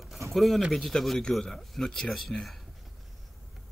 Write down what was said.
これがね、ベジタブル餃子のチラシね。